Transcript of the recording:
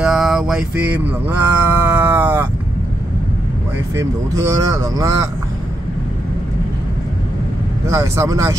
Quay phim lận quay phim đủ thứ đó lận á. Rồi sao bữa nay?